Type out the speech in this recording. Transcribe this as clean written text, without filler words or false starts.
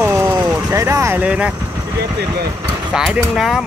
ใช้ได้เลยนะ ทีเดียวติดเลย สายดึงน้ำ